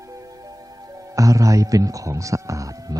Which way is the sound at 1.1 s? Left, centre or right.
Right.